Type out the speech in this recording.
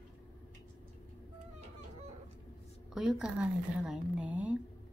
우유곽 안에 들어가 있네.